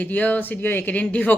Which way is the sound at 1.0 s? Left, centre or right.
Left.